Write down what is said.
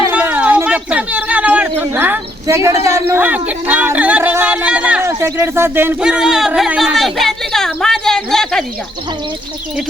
ఆయన చెప్తాడు. Secretary sir నువ్వు మీటర్ కావాలంటే సెక్రటరీ సార్ దేనికి మీటర్ అని ఆయన అంటాడు. మాదేం లేకది ఇక. ఇట్లా.